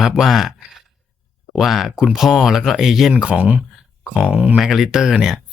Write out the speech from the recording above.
ครับว่าคุณพ่อแล้วก็เอเย่นของแม็กอลิสเตอร์เนี่ย